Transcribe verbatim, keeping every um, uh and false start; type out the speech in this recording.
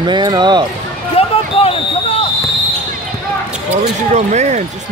Man up. Come up on him, come up. Why wouldn't you go man? Just.